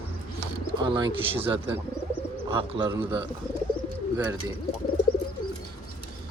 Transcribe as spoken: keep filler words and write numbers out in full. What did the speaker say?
Alan kişi zaten haklarını da verdi.